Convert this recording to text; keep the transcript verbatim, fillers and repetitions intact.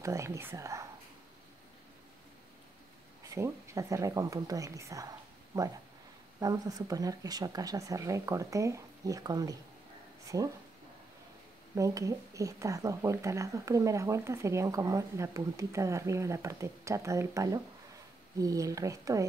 Deslizado. ¿Sí? Ya cerré con punto deslizado. Bueno, vamos a suponer que yo acá ya cerré, corté y escondí, ¿sí? Ven que estas dos vueltas, las dos primeras vueltas serían como la puntita de arriba, la parte chata del palo, y el resto es